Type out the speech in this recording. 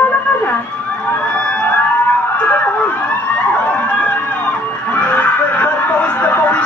Ka na. Sige na, uy. My God, pawis na pawis.